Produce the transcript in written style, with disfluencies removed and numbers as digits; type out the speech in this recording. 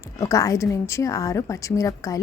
ఒక 5 నుంచి 6 పచ్చిమిరపకాయలు.